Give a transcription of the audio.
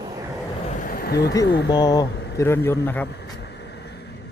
อยู่ที่อู่บอเจริญยนต์นะครับ